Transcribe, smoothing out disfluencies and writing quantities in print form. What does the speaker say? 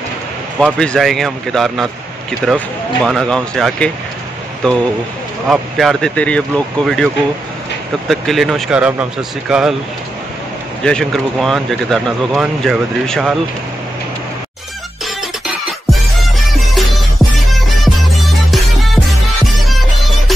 वापस जाएंगे हम केदारनाथ की तरफ माना गांव से आके। तो आप प्यार देते रहिए ब्लॉग को, वीडियो को। तब तक के लिए नमस्कार, राम राम, सत श्री अकाल, जय शंकर भगवान, जय केदारनाथ भगवान, जय बद्री विशाल।